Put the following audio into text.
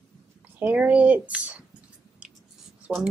Parrot.